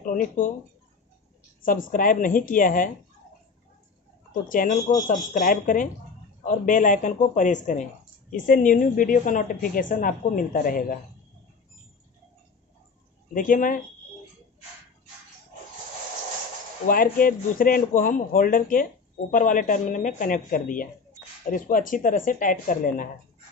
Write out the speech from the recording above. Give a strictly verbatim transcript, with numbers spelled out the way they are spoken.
Electronics को subscribe नहीं किया है तो चैनल को सब्सक्राइब करें और बेल आइकन को प्रेस करें। इससे new new video का नोटिफिकेशन आपको मिलता रहेगा। देखिए, मैं वायर के दूसरे एंड को हम होल्डर के ऊपर वाले टर्मिनल में कनेक्ट कर दिया और इसको अच्छी तरह से टाइट कर लेना है।